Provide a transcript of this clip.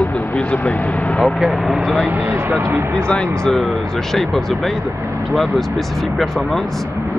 With the blade. Okay. And the idea is that we design the shape of the blade to have a specific performance.